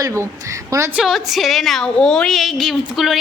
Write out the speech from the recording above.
বলবো, মনে হচ্ছে ও ছেলে না, ওই এই গিফটসগুলো।